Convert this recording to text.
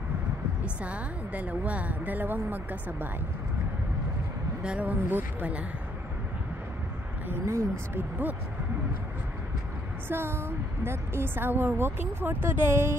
Isa, dalawa. Dalawang magkasabay. Dalawang boat pala. Ayun na yung speedboat. So, that is our walking for today.